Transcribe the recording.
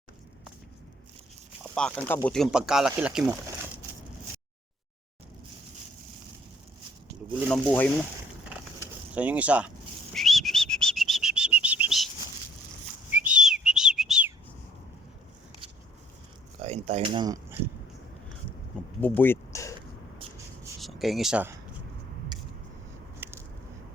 Apakan ka, buti yung pagkalaki-laki mo. Gulo-gulo ng buhay mo. Saan yung isa? Kain tayo ng bubuit. Saan kayong isa?